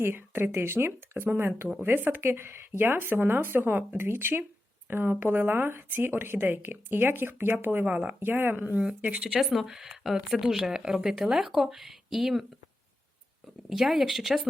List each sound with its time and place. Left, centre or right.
0.0 s speech: right
7.9 s speech: right
8.2 s speech: right
9.0 s speech: right
9.3 s speech: centre
13.7 s speech: centre